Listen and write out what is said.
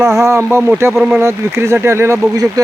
हा आंबा मोठ्या प्रमाणात विक्रीसाठी आलेला बघू शकतो.